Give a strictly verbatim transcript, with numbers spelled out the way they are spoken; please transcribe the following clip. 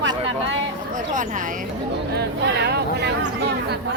วัดกันได้ อวยพรหาย เออพอแล้วพอแล้ว.